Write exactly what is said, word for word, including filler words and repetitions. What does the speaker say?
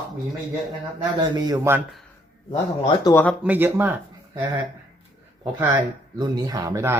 มีไม่เยอะนะครับ น่าจะมีอยู่มัน ร้อยสองร้อยตัวครับ ไม่เยอะมากนะฮะ เพราะผ้ารุ่นนี้หาไม่ได้